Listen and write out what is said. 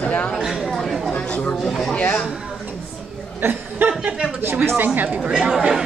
Down. Yeah. Should we sing happy birthday?